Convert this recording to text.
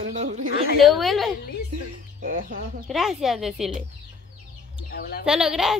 ¿Y tú, Wilber? Gracias, decirle. Solo gracias.